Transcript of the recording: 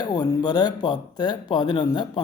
9, 10, 11.